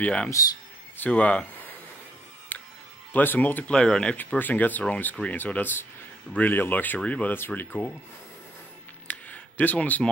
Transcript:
VMs to play some multiplayer, and each person gets their own screen. So that's really a luxury, but that's really cool. This one is